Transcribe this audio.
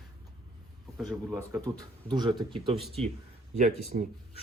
Покажи, будь ласка, тут дуже такі товсті, якісні.